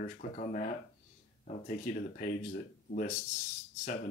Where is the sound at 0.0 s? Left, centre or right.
Left.